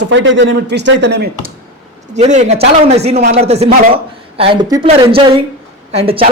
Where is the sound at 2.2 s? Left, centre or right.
Right.